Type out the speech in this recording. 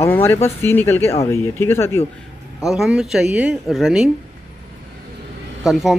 अब हमारे पास सी निकल के आ गई है, ठीक है साथियों। अब हम चाहिए रनिंग कंफर्म।